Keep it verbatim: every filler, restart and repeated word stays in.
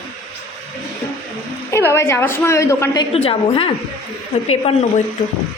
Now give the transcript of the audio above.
এই বাবা, যাওয়ার সময় ওই দোকানটা একটু যাবো, হ্যাঁ, ওই পেপার নেবো একটু।